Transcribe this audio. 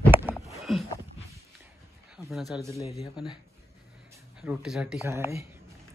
अपना चार्जर ले लिया अपने, रोटी राटी खाया है।